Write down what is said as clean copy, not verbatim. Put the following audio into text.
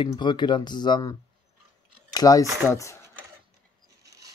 Brücke dann zusammen kleistert.